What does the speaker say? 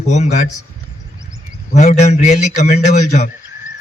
Home Guards who have done really commendable job.